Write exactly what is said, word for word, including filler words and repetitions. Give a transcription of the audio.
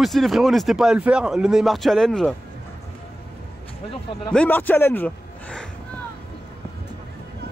Aussi les frérots, n'hésitez pas à le faire, le Neymar Challenge. Neymar Challenge.